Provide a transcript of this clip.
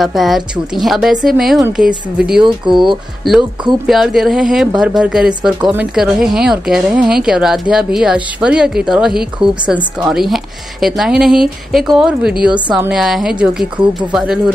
पैर छूती हैं। अब ऐसे में उनके इस वीडियो को लोग खूब प्यार दे रहे हैं, भर भर कर इस पर कमेंट कर रहे हैं और कह रहे हैं कि आराध्या भी ऐश्वर्या की तरह ही खूब संस्कारी हैं। इतना ही नहीं, एक और वीडियो सामने आया है जो कि खूब वायरल हो।